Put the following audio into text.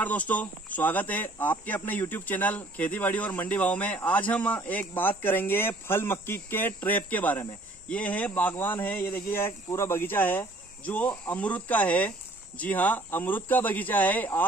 दोस्तों, स्वागत है आपके अपने YouTube channel खेतीबाड़ी और मंडी भाव में। आज हम एक बात करेंगे फल मक्खी के ट्रैप के बारे में। ये है बागवान है, ये देखिए पूरा बगीचा है जो अमरूद का है। जी हाँ, अमरूद का बगीचा है।